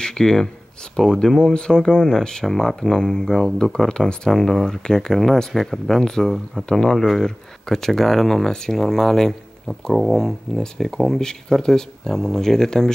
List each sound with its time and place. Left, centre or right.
0.0 s speech: centre
4.3 s speech: centre